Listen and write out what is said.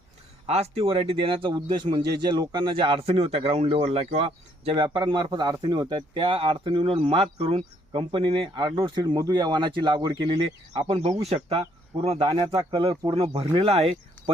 आज ती व्हरायटी देण्याचा उद्देश म्हणजे ज्या लोकांना ज्या अडचणी होत्या ग्राउंड लेवलला किंवा ज्या व्यापाऱ्यांमार्फत अडचणी होत्या, त्या अडचणींवर मात करून कंपनीने आर्डोर सीड मधु या वाणाची लागवड केलेली आहे. आपण बघू शकता, पूर्ण दाण्याचा कलर पूर्ण भरलेला आहे.